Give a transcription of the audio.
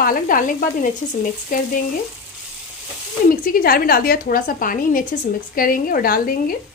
पालक डालने के बाद इन्हें अच्छे से मिक्स कर देंगे। मिक्सी के जार में डाल दिया थोड़ा सा पानी, इन्हें अच्छे से मिक्स करेंगे और डाल देंगे।